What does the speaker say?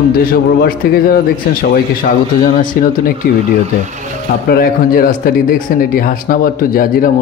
দেশ ও প্রবাস থেকে যারা দেখছেন সবাইকে স্বাগত জানাচ্ছি নতুন একটি ভিডিওতে। আপনারা এখন যে রাস্তাটি দেখছেন এটি হাসনাবাদ টু জাজিরা।